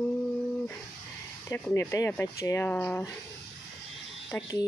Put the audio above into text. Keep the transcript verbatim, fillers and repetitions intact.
Thế cũng nè bây giờ phải chơi ta kỳ.